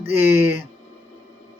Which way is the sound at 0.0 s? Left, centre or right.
Centre.